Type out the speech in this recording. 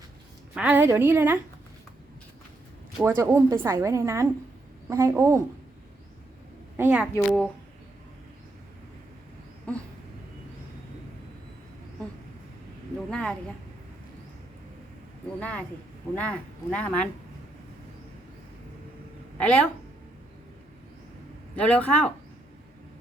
มาเลยเดี๋ยวนี้เลยนะ กลัวจะอุ้มไปใส่ไว้ในนั้น ไม่ให้อุ้ม ไม่อยากอยู่ ดูหน้าดิคะ ดูหน้าสิ ดูหน้า ดูหน้ามัน ไปเร็ว เร็วๆเข้า